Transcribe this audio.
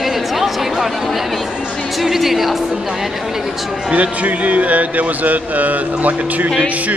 Evet, yani şey farkında, evet. Tüylü deri aslında, yani öyle geçiyor yani. Bir de tüylü, there was like a tüylü shoe.